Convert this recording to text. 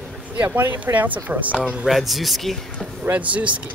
Yeah, why don't you pronounce it for us? Radzewski. Radzewski.